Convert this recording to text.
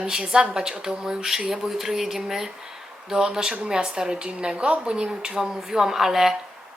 Mi się zadbać o tą moją szyję, bo jutro jedziemy do naszego miasta rodzinnego, bo nie wiem, czy Wam mówiłam, ale